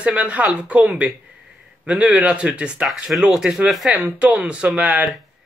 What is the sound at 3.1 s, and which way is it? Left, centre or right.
Speech, centre.